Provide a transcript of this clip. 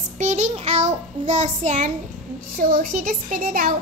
Spitting out the sand, so she just spit it out.